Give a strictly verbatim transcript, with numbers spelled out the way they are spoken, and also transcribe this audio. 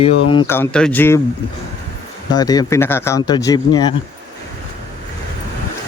Yung counter jib. No, ito yung pinaka counter jib niya.